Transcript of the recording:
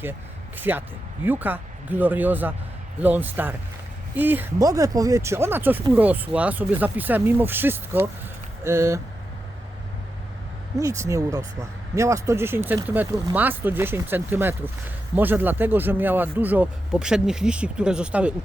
Kwiaty. Yucca Gloriosa Lone Star. I mogę powiedzieć, czy ona coś urosła, sobie zapisałem mimo wszystko. Nic nie urosła. Miała 110 cm, ma 110 cm. Może dlatego, że miała dużo poprzednich liści, które zostały.